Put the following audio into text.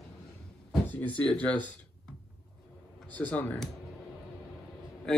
So you can see it just sits on there. And